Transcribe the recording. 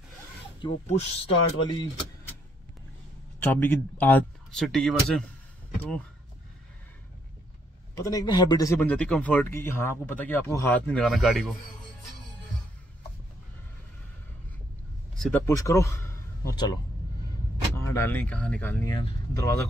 कि वो push start वाली चाबी की आज सिटी की वजह से तो पता नहीं एक ना हैबिट ऐसी बन जाती है कंफर्ट की कि हाँ आपको पता है कि आपको हाथ नहीं लगाना गाड़ी को, सीधा पुश करो और चलो। कहाँ डालनी कहाँ निकालनी है, दरवाज़ा।